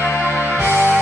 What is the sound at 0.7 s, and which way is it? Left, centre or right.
Music, right.